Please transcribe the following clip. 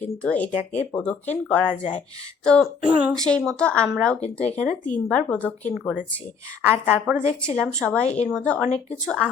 কিন্তু এটাকে প্রদক্ষিণ করা যায়। তো সেই মতো আমরাও কিন্তু এখানে তিনবার প্রদক্ষিণ করেছি। আর তারপরে দেখছিলাম সবাই এর মধ্যে অনেক কিছু।